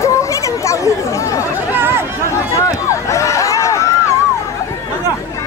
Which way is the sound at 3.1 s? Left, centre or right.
Left.